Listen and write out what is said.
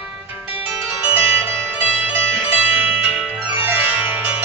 (no speech)